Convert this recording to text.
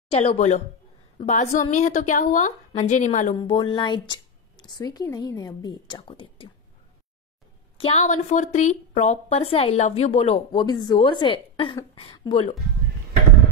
चलो बोलो। बाजू अम्मी है तो क्या हुआ, मुझे नहीं मालूम, बोलना इच। स्विगी नहीं, अभी चाकू देखती हूँ। क्या 143 प्रॉपर से I love you बोलो, वो भी जोर से बोलो।